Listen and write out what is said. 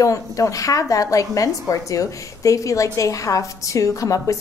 Don't have that like men's sport do. They feel like they have to come up with